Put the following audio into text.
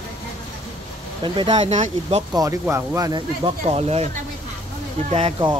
เป็นไปได้นะอิฐบล็อกก่อดีกว่าผมว่านะอิฐบล็อกก่อเลย อิฐแดงก่อ